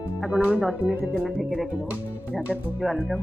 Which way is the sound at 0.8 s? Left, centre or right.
Right.